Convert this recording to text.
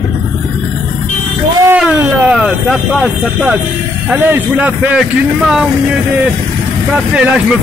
Oh là, ça passe, ça passe. Allez, je vous la fais avec une main au milieu des pavés. Là, je me